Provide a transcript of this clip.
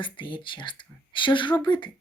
Стає черствим. Що ж робити?